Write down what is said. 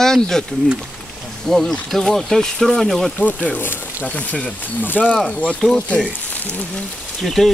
Ende, w tej stronie, вот tutaj. Za tym krzyżem. Да, вот tutaj. I te.